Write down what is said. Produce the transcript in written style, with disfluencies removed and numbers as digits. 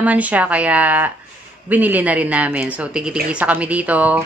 Naman siya, kaya binili na rin namin. So, tigi-tigisa kami dito.